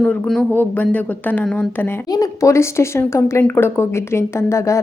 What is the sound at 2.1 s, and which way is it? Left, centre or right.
Speech, left.